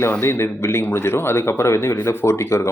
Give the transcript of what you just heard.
வந்து இந்த பில்டிங் முடிஞ்சிடும். அதுக்கப்புறம் வந்து வெளியில் போர்ட்டிக்கோ இருக்கும்.